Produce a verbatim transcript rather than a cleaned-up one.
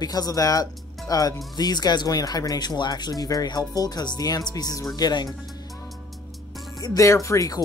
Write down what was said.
Because of that, uh, these guys going into hibernation will actually be very helpful, because the ant species we're getting, they're pretty cool.